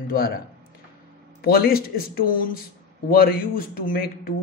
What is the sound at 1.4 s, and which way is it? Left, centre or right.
Speech, left.